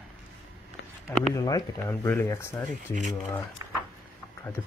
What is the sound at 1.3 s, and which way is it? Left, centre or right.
Speech, centre.